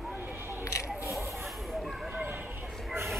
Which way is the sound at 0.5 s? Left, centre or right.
Left.